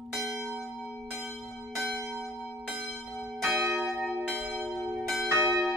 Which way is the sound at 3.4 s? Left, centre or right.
Centre.